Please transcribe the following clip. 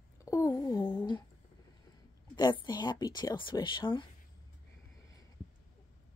Ooh, that's the happy tail swish, huh?